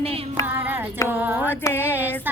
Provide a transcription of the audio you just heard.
મારા જોજે.